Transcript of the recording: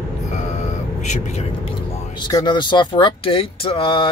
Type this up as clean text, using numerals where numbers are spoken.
We should be getting the blue line. Just got another software update.